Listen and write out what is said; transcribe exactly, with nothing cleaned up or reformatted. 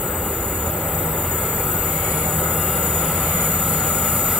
(no speech)